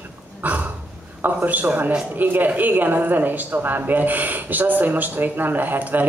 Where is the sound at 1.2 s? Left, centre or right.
Right.